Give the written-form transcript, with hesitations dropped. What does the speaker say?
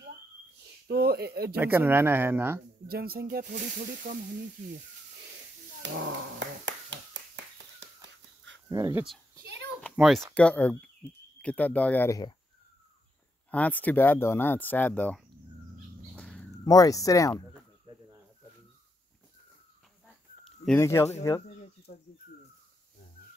तो लेकिन रहना है ना। जनसंख्या थोड़ी थोड़ी कम होनी चाहिए। You better get Maurice, go or get that dog out of here. That's too bad though. Not sad though. Maurice, sit down. You think he'll?